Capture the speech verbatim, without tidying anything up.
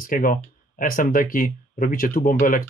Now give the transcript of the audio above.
S M D-ki, robicie tu bąbelek.